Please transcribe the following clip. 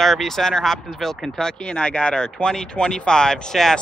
RV Center, Hopkinsville, Kentucky, and I got our 2025 Shasta.